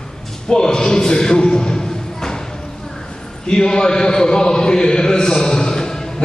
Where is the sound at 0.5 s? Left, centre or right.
Centre.